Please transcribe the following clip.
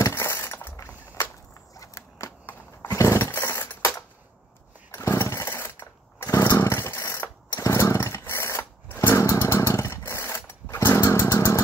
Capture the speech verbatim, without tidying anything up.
(no speech)